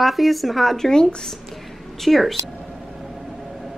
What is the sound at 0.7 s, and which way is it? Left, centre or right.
Speech, centre.